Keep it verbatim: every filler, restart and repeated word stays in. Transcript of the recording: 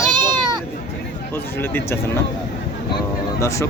পঁচিশ হলে দিচ্ছেন না? ও দর্শক।